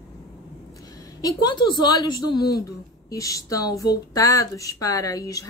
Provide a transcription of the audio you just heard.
Enquanto os olhos do mundo estão voltados para Israel,